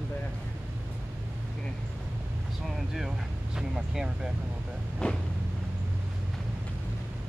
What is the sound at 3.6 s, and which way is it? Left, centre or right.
Speech, centre.